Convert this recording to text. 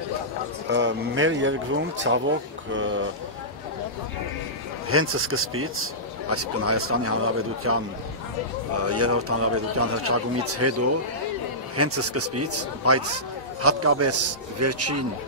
Մեր երկրում ցավոք հենց սկզբից, այսինքն Հայաստանի Հանրապետության երրորդ հանրապետության հռչակումից հետո, հենց սկզբից, բայց հատկապես վերջին